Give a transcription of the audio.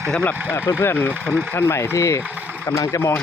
สำหรับเพื่อนๆคนท่านใหม่ที่กำลังจะมอง